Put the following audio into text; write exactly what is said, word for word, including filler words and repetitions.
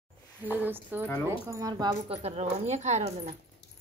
Hello दोस्तों, तो देखो हमारे बाबू का कर रहा हो, हम ये खा रहे हो।